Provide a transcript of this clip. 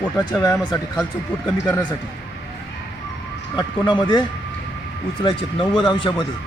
पोटाच्या व्यायामासाठी, खालचं पोट कमी करण्यासाठी काटकोनामध्ये उचलायचे 90 अंशामध्ये.